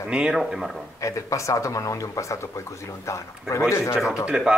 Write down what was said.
Nero e marrone. È del passato, ma non di un passato poi così lontano. Perché poi c'erano tutte le